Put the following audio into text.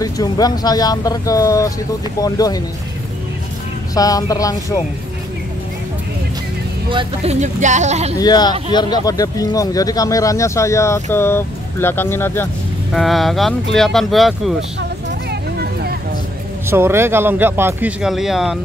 Dari Jombang saya antar ke situ Cipondoh ini. Saya antar langsung. Buat petunjuk jalan. Iya, biar nggak pada bingung. Jadi kameranya saya ke belakangin aja. Nah, kan kelihatan bagus. Sore kalau nggak pagi sekalian.